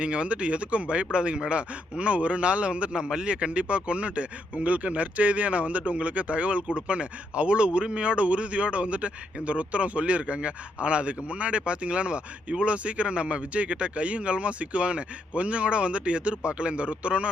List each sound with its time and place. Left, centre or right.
0.0 s speech: right
2.9 s a man's voice: centre